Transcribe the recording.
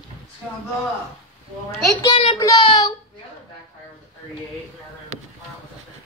It's gonna blow up. It's gonna blow. The other back tire was at 38. The other front was at 38.